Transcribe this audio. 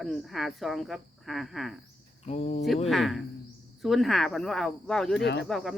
52กับ55 โอ้ย 15 05เพิ่นว่าเอาเว้าอยู่ดิเว้ากับ